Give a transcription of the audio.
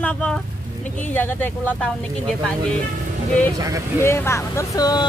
Napa? Niki zakate kula taun niki nggih, Pak, nggih. Nggih. Nggih, Pak, matur suwun.